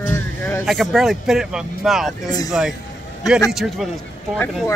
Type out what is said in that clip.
I could barely fit it in my mouth. It was like, you had to eat yours with a fork and a